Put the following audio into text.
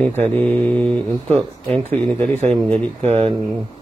Tadi untuk entry ini tadi saya menjadikan.